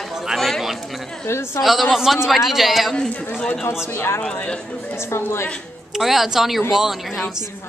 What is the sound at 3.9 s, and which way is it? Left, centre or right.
A man's voice, left.